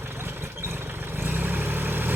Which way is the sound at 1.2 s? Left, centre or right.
Right.